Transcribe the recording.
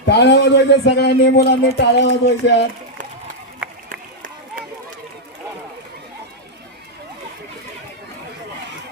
टाळ्या वाजवायच्या सगळ्यांनी, मुलांनी टाळ्या वाजवायच्या.